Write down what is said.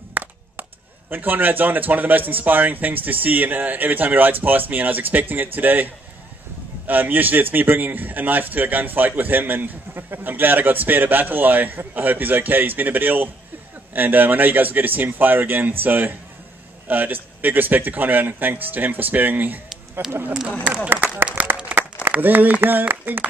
When Conrad's on, it's one of the most inspiring things to see, and every time he rides past me, and I was expecting it today. Usually it's me bringing a knife to a gunfight with him, and I'm glad I got spared a battle. I hope he's okay. He's been a bit ill, and I know you guys will get to see him fire again, so just big respect to Conrad, and thanks to him for sparing me. Well, there we go.